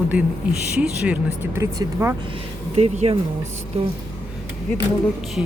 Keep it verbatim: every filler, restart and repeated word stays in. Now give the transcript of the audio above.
один і шість жирності тридцять два дев'яносто від молокі.